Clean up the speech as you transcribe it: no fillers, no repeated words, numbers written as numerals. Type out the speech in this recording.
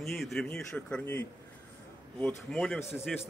Древнейших корней. Вот, молимся здесь.